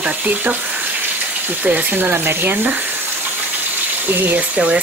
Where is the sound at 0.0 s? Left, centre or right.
Right.